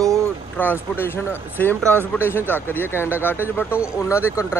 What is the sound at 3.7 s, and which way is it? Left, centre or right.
Speech, centre.